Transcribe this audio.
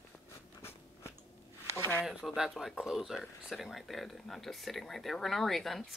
Okay, so that's why clothes are sitting right there. They're not just sitting right there for no reason.